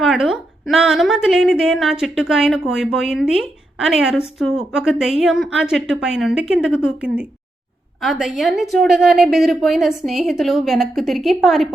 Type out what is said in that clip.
వాడు నా అనుమతి లేనిదే నా చెట్టుకాయను కోయబోయింది అని అరుస్తూ ఒక దెయ్యం ఆ చెట్టుపై నుండి కిందకు దూకింది. ఆ దయ్యాన్ని చూడగానే బెదిరిపోయిన స్నేహితులు వెనక్కు తిరిగి.